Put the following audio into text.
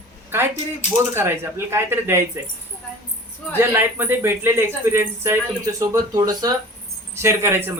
काहीतरी बोध करायचं आपल्याला, काहीतरी द्यायचंय. जे लाईफमध्ये भेटलेले एक्सपिरियन्स आहे, तुमच्यासोबत थोडस शेअर करायचं.